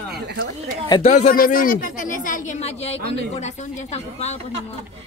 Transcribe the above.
Entonces, Memín. Le pertenece a alguien más ya y cuando el corazón ya está ocupado, pues no.